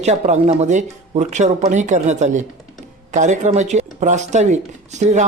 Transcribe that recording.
प्रांगणामध्ये वृक्षारोपणही करण्यात आले. कार्यक्रमाचे प्रास्ताविक श्रीराम.